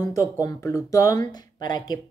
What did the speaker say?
Con Plutón para que